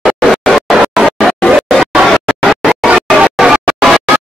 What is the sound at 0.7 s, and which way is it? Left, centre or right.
Music, centre.